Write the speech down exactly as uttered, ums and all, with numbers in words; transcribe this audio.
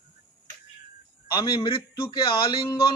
আমি মৃত্যুকে আলিঙ্গন।